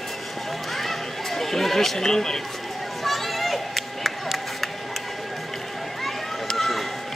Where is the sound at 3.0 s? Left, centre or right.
Centre.